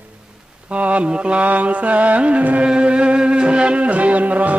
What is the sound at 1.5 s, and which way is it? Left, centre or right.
Mantra, right.